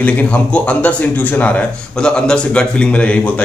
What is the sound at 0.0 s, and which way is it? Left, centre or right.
Speech, centre.